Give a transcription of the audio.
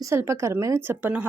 ಸ್ವಲ್ಪ ಕರಿಬೇವಿನ ಸೊಪ್ಪನ್ನು.